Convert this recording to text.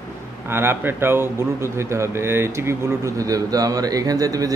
আর আপনারটাও Bluetooth হইতে হবে, এই টিভি ব্লুটুথ হইতে হবে। তো আমার এখানে যাইতে হবে।